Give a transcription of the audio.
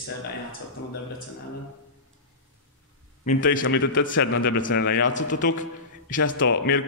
Szerdán játszhattam a Debrecen ellen. Mint te is említetted, szerdán a Debrecen ellen játszottatok, és ezt a